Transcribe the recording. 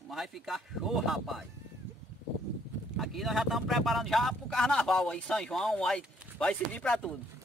Mas vai ficar show, rapaz. Aqui nós já estamos preparando já pro carnaval aí, São João vai servir pra tudo.